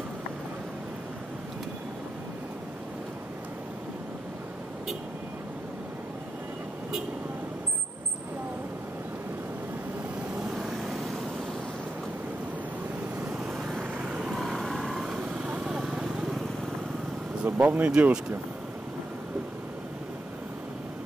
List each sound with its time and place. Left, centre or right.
10.6 s vehicle: centre
13.9 s vehicle: centre
17.5 s speech: right